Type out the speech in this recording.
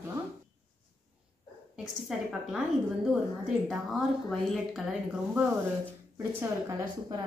Next saree பார்க்கலாம். இது வந்து ஒரு மாதிரி dark violet colour. எனக்கு ரொம்ப ஒரு பிடிச்ச ஒரு கலர், சூப்பராக.